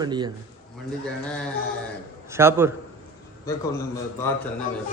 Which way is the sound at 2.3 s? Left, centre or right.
Centre.